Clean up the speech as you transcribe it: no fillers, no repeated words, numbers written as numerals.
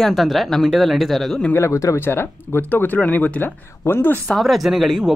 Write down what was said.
ಅಂತಂದರೆ ನಮ್ಮ ಇಂಡಿಯಾದಲ್ಲಿ ನಡೀತಾ ಇರೋದು ನಿಮಗೆಲ್ಲ ಗೊತ್ತಿರೋ ವಿಚಾರ, ಗೊತ್ತೋ ಗೊತ್ತಿಲ್ಲ ನನಗೆ ಗೊತ್ತಿಲ್ಲ. 1,000 ಜನಗಳಿಗೆ.